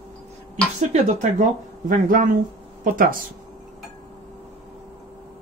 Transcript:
I wsypię do tego węglanu potasu.